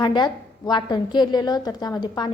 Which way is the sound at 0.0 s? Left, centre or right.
Centre.